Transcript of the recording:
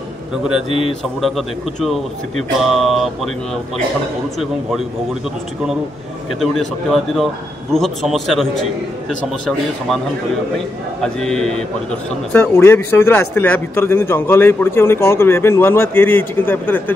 ତେଣୁକରି ଆଜି ସବୁଗୁଡ଼ାକ ଦେଖୁଛୁ, ସ୍ଥିତି ପରୀକ୍ଷଣ କରୁଛୁ ଏବଂ ଭୌଗୋଳିକ ଦୃଷ୍ଟିକୋଣରୁ କେତେ ଗୁଡ଼ିଏ ସତ୍ୟବାଦୀର ବୃହତ୍ ସମସ୍ୟା ରହିଛି, ସେ ସମସ୍ୟା ଗୁଡ଼ିକ ସମାଧାନ କରିବା ପାଇଁ ଆଜି ପରିଦର୍ଶନ। ସାର୍, ଓଡ଼ିଆ ବିଶ୍ୱବିଦ୍ୟାଳୟ ଆସିଥିଲେ, ୟା ଭିତରେ ଯେମିତି ଜଙ୍ଗଲ ହେଇ ପଡ଼ିଛି, ଆଉ କ'ଣ କରିବେ? ଏବେ ନୂଆ ନୂଆ ତିଆରି ହେଇଛି, କିନ୍ତୁ ୟା ଭିତରେ ଏତେ।